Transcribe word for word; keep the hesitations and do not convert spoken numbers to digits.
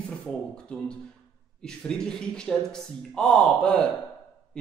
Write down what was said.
Verfolgt und ist friedlich eingestellt gewesen. Aber